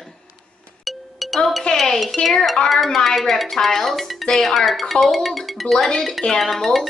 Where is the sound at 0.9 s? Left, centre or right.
Centre.